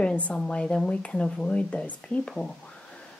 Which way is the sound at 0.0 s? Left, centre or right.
Centre.